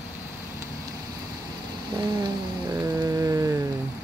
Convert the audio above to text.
Yay.